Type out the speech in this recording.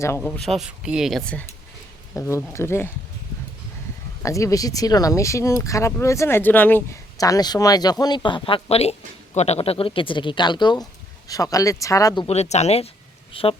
জামা কাপড় সব শুকিয়ে গেছে রোদ্দুরে। আজকে বেশি ছিল না, মেশিন খারাপ রয়েছে না, এর জন্য আমি চানের সময় যখনই ফাঁক পারি কটা কটা করে কেচে রাখি। কালকেও সকালের ছাড়া দুপুরের চানের সব।